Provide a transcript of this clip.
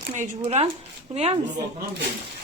Mecburen. Bunu yer misin? Bunu balkona mı koyayım?